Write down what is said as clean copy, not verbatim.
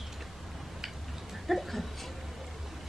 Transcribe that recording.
তাড়াতাড়ি খাচ্ছি।